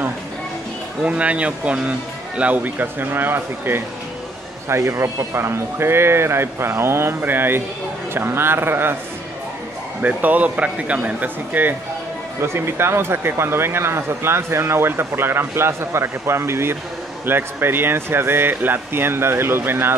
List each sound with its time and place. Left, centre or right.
1.0 s speech: right
4.6 s speech: right
10.0 s speech: right
12.4 s speech: right